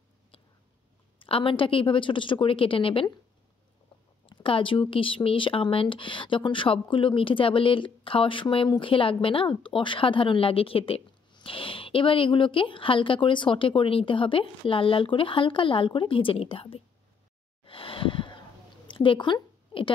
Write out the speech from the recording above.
আমন্ডটাকে এইভাবে ছোটো ছোটো করে কেটে নেবেন। কাজু, কিশমিশ, আমন্ড যখন সবগুলো মিঠে চাবলের খাওয়ার সময় মুখে লাগবে না, অসাধারণ লাগে খেতে। এবার এগুলোকে হালকা করে সটে করে নিতে হবে, লাল লাল করে, হালকা লাল করে ভেজে নিতে হবে। দেখুন, এটা।